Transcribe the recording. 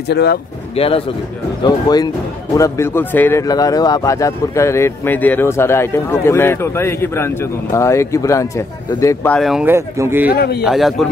रहे हो आप 1100 की, तो कोई पूरा बिल्कुल सही रेट लगा रहे हो आप। आजादपुर का रेट में ही दे रहे हो सारे आइटम, क्योंकि मैं रेट होता है, एक ही ब्रांच है दोनों। हाँ, एक ही ब्रांच है, तो देख पा रहे होंगे क्योंकि आजादपुर।